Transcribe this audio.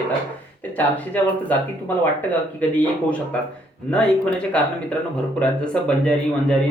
येतात. त्या 400च्या वर जाती तुम्हाला वाटतं का की कधी एक होऊ शकतात? न एक होण्याचे कारण मित्रांनो भरपूर आहेत, जसं बंजारी, वंजारी.